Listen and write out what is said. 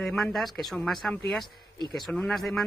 Demandas que son más amplias y que son unas demandas.